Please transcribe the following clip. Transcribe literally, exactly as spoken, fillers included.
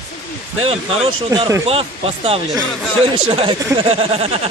Стевен, хороший удар в пах поставленный. Все решает.